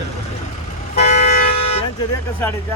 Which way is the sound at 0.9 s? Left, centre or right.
Left.